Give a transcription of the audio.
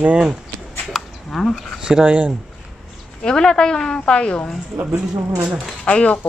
Na yan. Ha? Sira yan. Eh, wala tayong payong. Mabilis mo na lang. Ayoko.